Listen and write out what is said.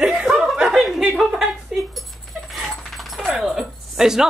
Nickelback. Nickelback theme. Carlos. It's not.